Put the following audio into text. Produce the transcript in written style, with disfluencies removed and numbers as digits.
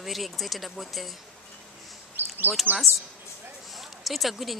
Very excited about the vote mass. So it's a good